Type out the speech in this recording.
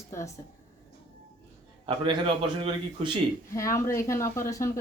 আছে। আপনারা এখানে অপারেশন করে কি খুশি? হ্যাঁ, আমরা এখানে অপারেশন।